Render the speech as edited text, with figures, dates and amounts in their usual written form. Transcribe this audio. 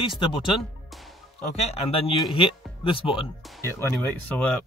Release the button, okay, and then you hit this button. Yeah, anyway, so